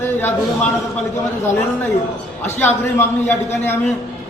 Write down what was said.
या धुळे महानगरपालिकेमध्ये झालेलं नाही, अशी आग्रही मागणी या ठिकाणी आम्ही.